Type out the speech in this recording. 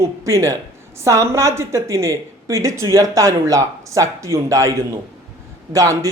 ഉപ്പിന് സാമ്രാജ്യത്വത്തിനെ പിടിച്ചുയർത്താനുള്ള ശക്തിയുണ്ടായിരുന്നു. Gandhi.